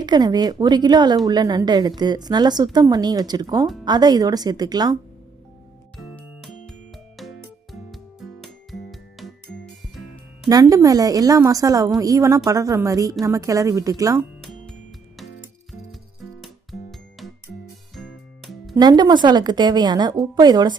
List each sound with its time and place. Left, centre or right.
0.0 s a woman's voice: centre
6.0 s music: centre
10.5 s a woman's voice: centre
14.4 s music: centre
16.9 s music: centre
18.7 s a woman's voice: centre